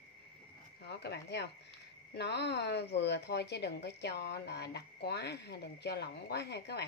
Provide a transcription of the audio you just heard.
Đó, các bạn thấy không? Nó vừa thôi chứ đừng có cho là đặc quá hay đừng cho lỏng quá ha các bạn.